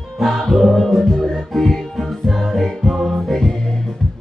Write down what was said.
Ahubwo turakwifuza bikomeye.